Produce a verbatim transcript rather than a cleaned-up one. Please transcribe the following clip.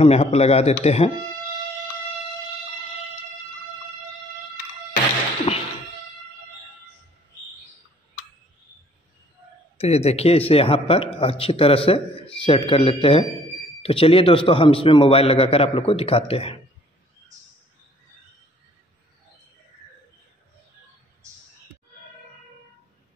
हम यहाँ पर लगा देते हैं। तो ये देखिए, इसे यहाँ पर अच्छी तरह से सेट कर लेते हैं। तो चलिए दोस्तों, हम इसमें मोबाइल लगाकर आप लोग को दिखाते हैं।